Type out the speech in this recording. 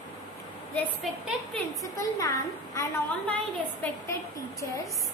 Respected Principal Ma'am and all my respected teachers.